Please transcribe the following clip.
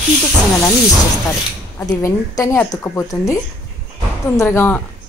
కీటెక్స్ అనేదాన్ని యూజ్ చేస్తారు. అది వెంటనే అతుక్కుపోతుంది, తొందరగా.